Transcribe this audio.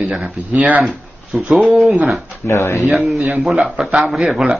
ຢາກໃຫ້ໄປຮຽນສູງໆຫັ້ນນະ. ໂດຍ. ໄປຮຽນຫຍັງພຸ້ນລະ ໄປຕ່າງປະເທດພຸ້ນລະ.